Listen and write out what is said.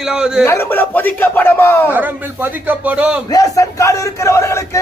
நரம்புல பொதிக்கப்படுமா? நரம்பில் பதிக்கப்படும். Ration card இருக்கிறவர்களுக்கு.